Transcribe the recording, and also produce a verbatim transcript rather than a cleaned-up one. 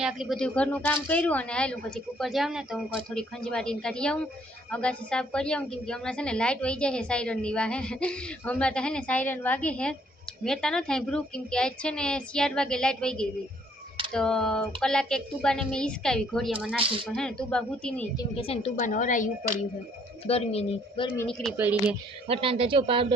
આટલી બધું ઘરનું કામ કર્યું અને હાલું પછી ઉપર જાઉં ને તો હું થોડી ખંજવાટીને કાઢી આવું, અગાસી સાફ કરી આવું, કેમ કે હમણાં છે ને લાઇટ વહી જાય છે સાયરનની વાહે. હમણાં તો હે ને સાયરન વાગે છે, મેં તો ન થાય ભ્રુ, કેમ કે આજ છે ને ચાર વાગે લાઇટ વહી ગઈ હતી. તો કલાક એક તુબાને મેં હિસકાવી ઘોડિયામાં નાખીને, પણ હે ને તુબા હુતી નહીં, કેમ કે છે ને તુબાને હરાઈ ઉપડ્યું છે, ગરમીની ગરમી નીકળી પડી છે. અટાણ તો જો પાવડર.